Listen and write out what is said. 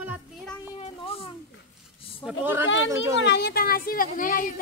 La tiran y se enojan. Ustedes mismos la avientan así, ve, con ella.